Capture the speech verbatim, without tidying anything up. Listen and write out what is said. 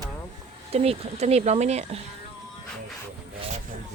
จะหนีบจะหนีบเราไหมเนี่ย